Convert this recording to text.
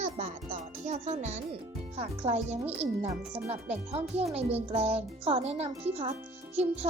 5 บาทต่อเที่ยวเท่านั้น หากใครยังไม่อิ่มหนำสำหรับแหล่งท่องเที่ยวในเมืองแกลง ขอแนะนำที่พักพิมพ์